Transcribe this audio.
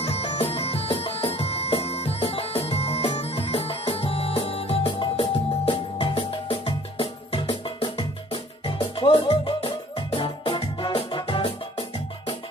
خد.